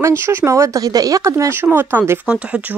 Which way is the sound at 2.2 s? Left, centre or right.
Centre.